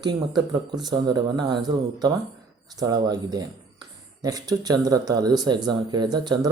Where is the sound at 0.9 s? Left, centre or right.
Centre.